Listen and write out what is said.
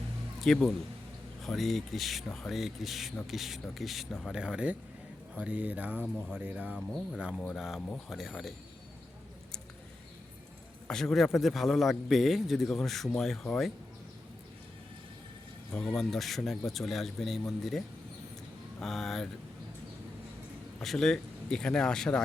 কেবল হরে কৃষ্ণ হরে কৃষ্ণ কৃষ্ণ কৃষ্ণ হরে হরে, হরে রাম হরে রাম রাম রাম হরে হরে। আশা করি আপনাদের ভালো লাগবে। যদি কখনো সময় হয় ভগবান দর্শনে একবার চলে আসবেন এই মন্দিরে। আর আসলে এখানে আসার